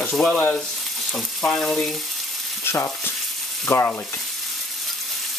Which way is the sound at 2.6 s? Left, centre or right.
Left.